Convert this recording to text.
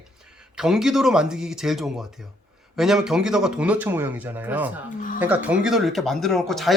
경기도로 만들기 제일 좋은 것 같아요. 왜냐하면 경기도가 도너츠 모형이잖아요. 그렇죠. 그러니까 경기도를 이렇게 만들어 놓고.